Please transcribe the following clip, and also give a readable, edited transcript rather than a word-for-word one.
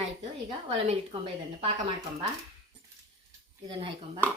ಆಯಿತು. ಈಗ ಒಲೆ ಮೇಲೆ ಇಟ್ಕೊಂಬ, ಇದನ್ನು ಪಾಕ ಮಾಡ್ಕೊಂಬ, ಇದನ್ನು ಹಾಕೊಂಬ.